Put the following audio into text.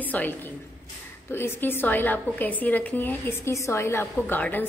Soil की। तो इसकी सॉइल आपको कैसी रखनी है, इसकी सॉइल आपको गार्डन